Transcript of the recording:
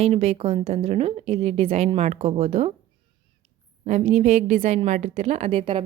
ಬೇಕು ಅಂತಂದ್ರೂ ಇಲ್ಲಿ ಡಿಸೈನ್ ಮಾಡ್ಕೋಬೋದು. ನೀವು ಹೇಗೆ ಡಿಸೈನ್ ಮಾಡಿರ್ತೀರಲ್ಲ ಅದೇ ಥರ.